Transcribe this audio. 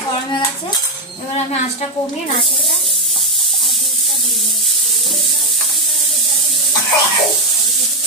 গরম হয়ে গেছে, এবার আমি আঁচটা কমিয়ে নারকেলটা আর দুধটা দিয়ে দেবো।